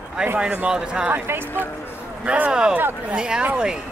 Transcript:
I find them all the time. On Facebook? No, in the alley.